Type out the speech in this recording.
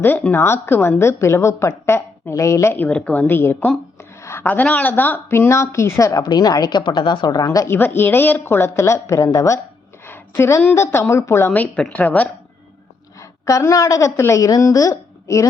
நாக்கு வந்து பிளவுபட்ட நிலையில் இவருக்கு வந்து இருக்கும். அதனால தான் பின்னாக்கீசர் அப்படின்னு அழைக்கப்பட்டதாக சொல்கிறாங்க. இவர் இடையர் குலத்தில் பிறந்தவர். சிறந்த தமிழ் புலமை பெற்றவர். கர்நாடகத்தில் இருந்து